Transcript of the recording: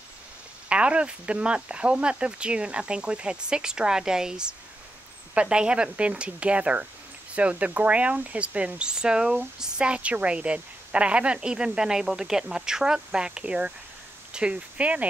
Out of the whole month of June, I think we've had 6 dry days, but they haven't been together. So the ground has been so saturated that I haven't even been able to get my truck back here to finish.